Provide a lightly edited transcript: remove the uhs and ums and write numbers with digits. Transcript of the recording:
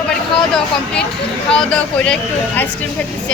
সবার খাওয়া দাওয়া কমপ্লিট, খাওয়া দাওয়া করে একটু আইসক্রিম খাইতেছি।